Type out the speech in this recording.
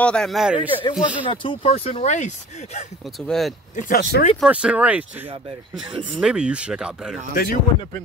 All that matters. Nigga, it wasn't a two-person race. Well, too bad. It's a three-person race. You got better. Maybe you should have got better. Then you wouldn't have been.